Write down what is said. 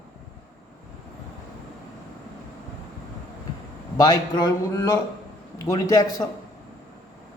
By ক্রয় মূল্য গণিত 100।